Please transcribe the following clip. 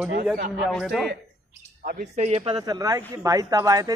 होगी जब तुम नहीं आओगे तो। अब इससे ये पता चल रहा है कि भाई तब आए थे।